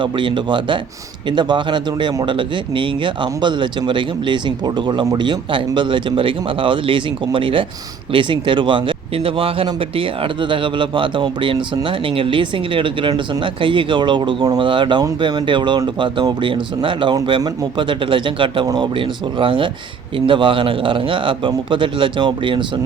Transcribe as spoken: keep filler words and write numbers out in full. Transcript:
அப்படின்னு பார்த்தா இந்த வாகனத்தினுடைய மாடலுக்கு நீங்கள் ஐம்பது லட்சம் வரைக்கும் லீசிங் போட்டுக்கொள்ள முடியும். ஐம்பது லட்சம் வரைக்கும், அதாவது லீசிங் கம்பெனியில் லீசிங் தருவாங்க. இந்த வாகனம் பற்றி அடுத்த தகவலை பார்த்தோம் அப்படின்னு சொன்னால், நீங்கள் லீசிங்கில் எடுக்கிறேன்னு சொன்னால் கைக்கு எவ்வளோ கொடுக்கணும், அதாவது டவுன் பேமெண்ட் எவ்வளோன்னு பார்த்தோம் அப்படின்னு சொன்னால் டவுன் பேமெண்ட் முப்பத்தெட்டு லட்சம் கட்டணும் அப்படின்னு சொல்கிறாங்க இந்த வாகனக்காரங்க. அப்போ முப்பத்தெட்டு லட்சம் அப்படின்னு சொன்னால்.